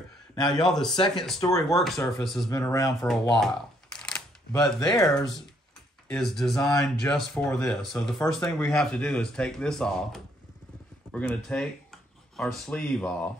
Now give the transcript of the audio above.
Now, y'all, the second story Worksurface has been around for a while, but theirs is designed just for this. So the first thing we have to do is take this off. We're gonna take our sleeve off.